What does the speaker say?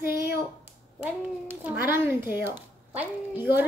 세요. 완성. 말하면 돼요. 완성. 이거를.